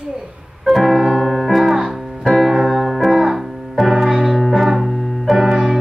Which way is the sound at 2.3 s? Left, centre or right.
Centre.